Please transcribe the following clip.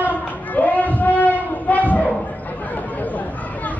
0-0.